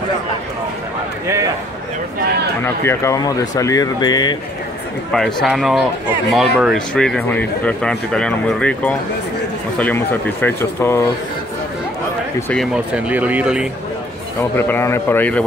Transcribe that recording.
Bueno, aquí acabamos de salir de Paesano of Mulberry Street, es un restaurante italiano muy rico. Nos salimos satisfechos todos. Aquí seguimos en Little Italy. Estamos preparándonos para ir de